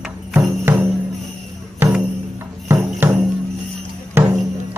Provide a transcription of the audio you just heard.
(no speech)